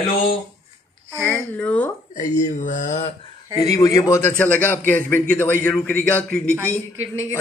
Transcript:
Hello. Hello. अरे वाह दीदी, मुझे बहुत अच्छा लगा। आपके हस्बैंड की दवाई जरूर करिएगा, किडनी की। किडनी की।